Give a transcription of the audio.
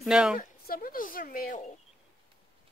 No. Some of those are male.